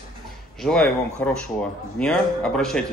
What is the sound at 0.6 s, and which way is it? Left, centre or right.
Speech, centre.